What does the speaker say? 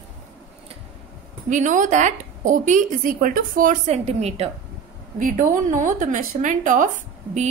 We know that OB is equal to 4 cm. We don't know the measurement of BD.